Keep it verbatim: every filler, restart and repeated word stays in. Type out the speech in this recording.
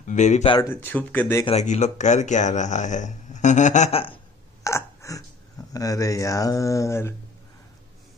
Baby parrot छुप के देख रहा है कि लोग कर क्या रहा है। अरे यार।